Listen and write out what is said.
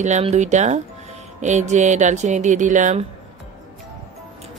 দিলাম দুইটা, এই যে ডালচিনি দিয়ে দিলাম।